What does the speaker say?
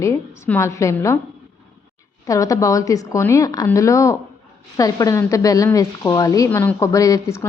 Small ఫ్లేమ్లో. తర్వాత bowl తీసుకొని అందులో సరిపడినంత బెల్లం వేసుకోవాలి. మనం కొబ్బరి ఏదైతే తీసుకున్నా.